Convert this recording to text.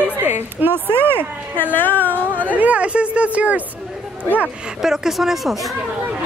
No sé. Hello. Mira, ese es, that's yours. Yeah. Pero ¿qué son esos?